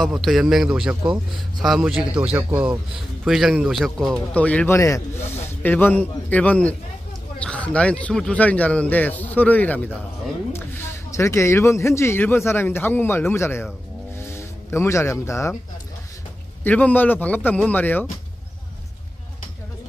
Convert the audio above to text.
부터 연맹도 오셨고 사무직도 오셨고 부회장님도 오셨고 또 일본 참 나이 22살인 줄 알았는데 30이랍니다. 저렇게 일본 현지 일본 사람인데 한국말 너무 잘해요. 너무 잘합니다. 일본말로 반갑다 뭔 말이에요?